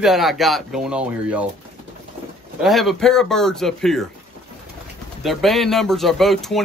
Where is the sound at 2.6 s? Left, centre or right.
Centre.